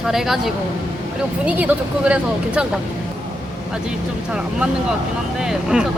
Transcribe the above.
잘해가지고 그리고 분위기도 좋고 그래서 괜찮은 것 같아요. 아직 좀 잘 안 맞는 것 같긴 한데 맞춰.